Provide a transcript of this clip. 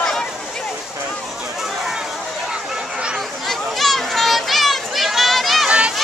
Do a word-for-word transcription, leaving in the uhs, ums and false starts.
Let's go, Commans! We got it!